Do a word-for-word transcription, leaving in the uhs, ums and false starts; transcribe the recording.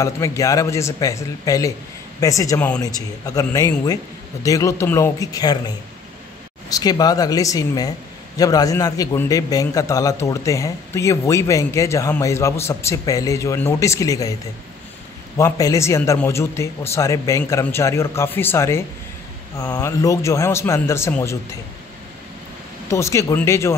हालत में ग्यारह बजे से पहले पैसे जमा होने चाहिए, अगर नहीं हुए तो देख लो तुम लोगों की खैर नहीं। उसके बाद अगले सीन में जब राजेंद्रनाथ के गुंडे बैंक का ताला तोड़ते हैं तो ये वही बैंक है जहां महेश बाबू सबसे पहले जो है नोटिस के लिए गए थे। वहाँ पहले से अंदर मौजूद थे और सारे बैंक कर्मचारी और काफ़ी सारे आ, लोग जो हैं उसमें अंदर से मौजूद थे। तो उसके गुंडे जो।